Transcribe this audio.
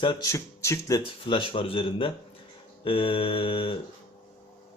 Çift led flash var üzerinde.